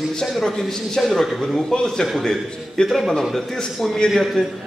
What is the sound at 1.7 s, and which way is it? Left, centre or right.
A man's voice, centre.